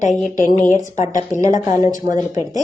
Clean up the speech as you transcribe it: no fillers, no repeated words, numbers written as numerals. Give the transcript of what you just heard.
అయ్యి 10 ఇయర్స్ పడ్డ పిల్లల కాడ నుంచి మొదలు పెడితే.